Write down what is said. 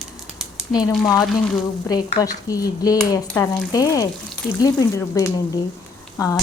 నేను మార్నింగ్ బ్రేక్ఫాస్ట్కి ఇడ్లీ వేస్తానంటే ఇడ్లీ పిండి రుబ్బానండి.